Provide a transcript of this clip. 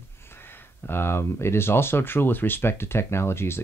It is also true with respect to technologies that